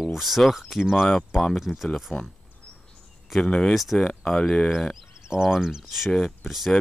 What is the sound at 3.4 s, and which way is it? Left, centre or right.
Speech, left.